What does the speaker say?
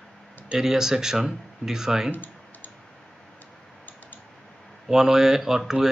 Area section, define one way or two way.